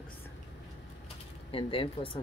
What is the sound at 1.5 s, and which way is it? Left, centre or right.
Speech, left.